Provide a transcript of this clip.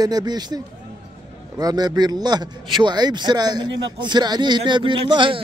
نبي شنو؟ راه نبي الله شعيب سرع عليه نبي الله.